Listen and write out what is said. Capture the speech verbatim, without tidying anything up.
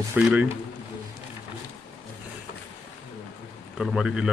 सही रही। कल हमारी।